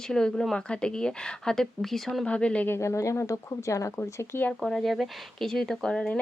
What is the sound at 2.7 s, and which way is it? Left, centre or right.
Speech, left.